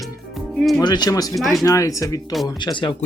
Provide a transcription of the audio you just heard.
Може, чимось відрізняється від того. Зараз я вкушу.